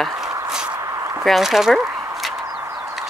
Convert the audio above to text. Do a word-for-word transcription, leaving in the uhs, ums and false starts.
Ground cover.